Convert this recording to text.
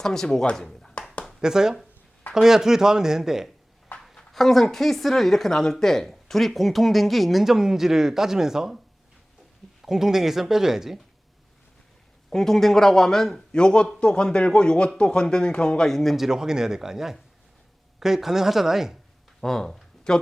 35가지입니다. 됐어요? 그럼 그냥 둘이 더하면 되는데 항상 케이스를 이렇게 나눌 때 둘이 공통된 게 있는지 없는지를 따지면서 공통된 게 있으면 빼줘야지. 공통된 거라고 하면 요것도 건들고 요것도 건드는 경우가 있는지를 확인해야 될 거 아니야? 그게 가능하잖아.